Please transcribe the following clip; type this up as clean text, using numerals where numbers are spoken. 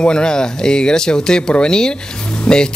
Bueno, nada, gracias a ustedes por venir.